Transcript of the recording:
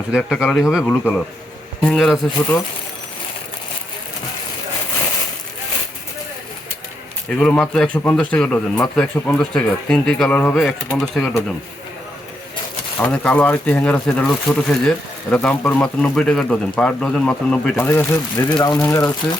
শুধু একটা কালারই হবে, blue colour. Hanger আছে ছোটো, এগুলো মাত্র 150 টাকা ডজন, মাত্র 150 টাকা। তিনটি কালার হবে, 150 টাকা ডজন। আমাদের কালো আরেকটি হ্যাঙ্গার আছে, এটা হলো ছোটো সাইজের, এটা দাম পড়বে মাত্র 90 টাকা dozen, per dozen মাত্র 90 টাকা। আমাদের কাছে baby round hanger আছে।